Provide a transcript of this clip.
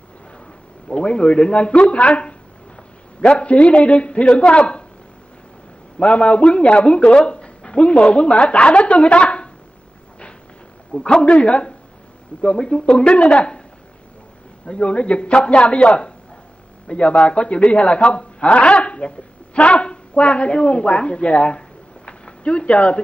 Bộ mấy người định ăn cướp hả? Gặp sĩ đi thì đừng có hòng mà bứng nhà bứng cửa, bứng mồ bứng mã trả đất cho người ta. Còn không đi hả? Tôi cho mấy chú tuần đinh lên nè. Nó vô nó giật sập nhà bây giờ. Bây giờ bà có chịu đi hay là không hả? Dạ. Sao? Khoan hả chú không quản? Dạ. Chú chờ tôi.